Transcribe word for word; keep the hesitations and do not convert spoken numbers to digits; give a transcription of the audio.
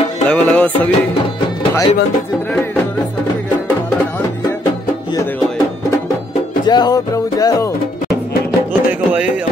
लगभग लगभग सभी भाई बंधु जितने भी सबके गले में माला डाल दी है। ये देखो भाई, जय हो प्रभु जय हो। तो देखो भाई।